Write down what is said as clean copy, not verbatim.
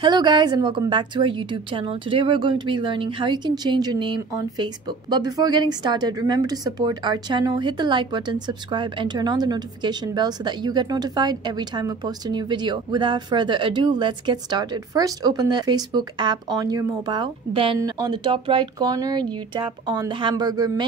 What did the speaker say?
Hello guys, and welcome back to our YouTube channel. Today we're going to be learning how you can change your name on Facebook. But before getting started, remember to support our channel, hit the like button, subscribe, and turn on the notification bell so that you get notified every time we post a new video. Without further ado, let's get started. First, open the Facebook app on your mobile. Then on the top right corner, you tap on the hamburger menu.